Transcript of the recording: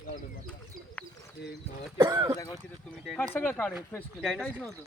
ते जागा होती तर तुम्ही हा सगळं काढ, हे फ्रेश केलं, काहीच नव्हतं.